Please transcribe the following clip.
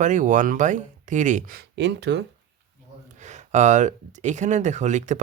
পারি 1/3 ইন্টু, আর এখানে দেখো লিখতে।